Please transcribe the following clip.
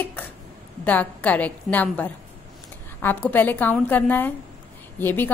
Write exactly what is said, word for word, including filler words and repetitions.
The correct number. आपको पहले count करना है, ये भी।